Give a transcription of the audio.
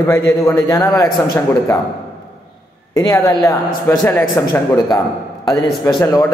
ചെയ്തുകൊണ്ട് general exemption കൊടുക്കാം. ഇനി അതല്ല, സ്പെഷ്യൽ എക്സംഷൻ കൊടുക്കാം. അതിന് സ്പെഷ്യൽ ഓർഡർ.